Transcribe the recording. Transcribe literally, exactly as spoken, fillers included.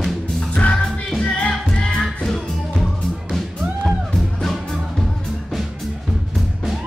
I'm trying to be deaf and cool. I don't know why.